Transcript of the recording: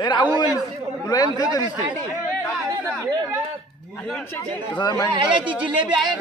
ए राहुल, तुला येऊन कसं दिसते? ती जिलेबी आहे.